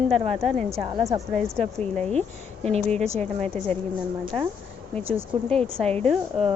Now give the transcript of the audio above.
తర్వాత నేను చాలా సర్ప్రైజ్గా ఫీల్ అయ్యి నేను ఈ వీడియో చేయడం అయితే జరిగిందనమాట. మీరు చూసుకుంటే ఇటు సైడ్.